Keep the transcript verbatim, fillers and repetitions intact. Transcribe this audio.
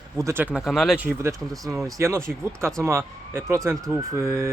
Wódeczek na kanale. Dzisiaj wódeczką testowaną jest Janosik Wódka, co ma e, procentów.